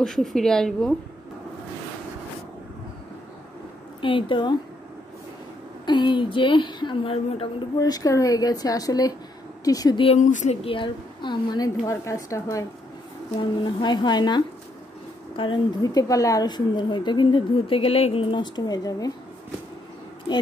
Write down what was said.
অবশ্যই ফিরে আসবো। এই তো, এই যে আমার মোটামুটি পরিষ্কার হয়ে গেছে। আসলে টিস্যু দিয়ে মুছলে কি আর মানে ধোয়ার কাজটা হয়, আমার মনে হয় হয় না, কারণ ধুইতে পারলে আরও সুন্দর হইতো, কিন্তু ধুতে গেলে এগুলো নষ্ট হয়ে যাবে।